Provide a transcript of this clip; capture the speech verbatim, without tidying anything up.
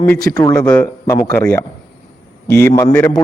നിർമ്മിച്ചിട്ടുള്ളത് നമുക്കറിയാം. ഈ മന്ദിരം.